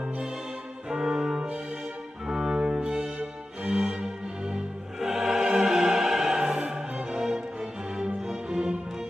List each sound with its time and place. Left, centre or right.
0.8 s music: centre
2.2 s cello: centre
5.0 s music: centre